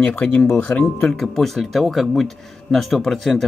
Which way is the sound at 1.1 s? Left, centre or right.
Centre.